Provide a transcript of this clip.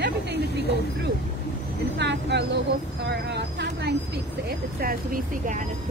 Everything that we go through. In fact, our logo, our tagline speaks to it. It says, "We see Guyana.